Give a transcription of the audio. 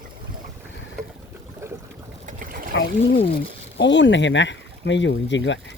เอา โอ้เห็นไหมไม่อยู่จริงๆด้วย